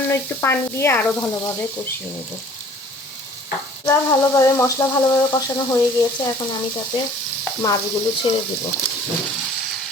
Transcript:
একটু পানি দিয়ে আরও ভালোভাবে কষিয়ে নেব। মশলা ভালোভাবে কষানো হয়ে গিয়েছে। এখন আমি তাতে মাছগুলো ছেড়ে দিব।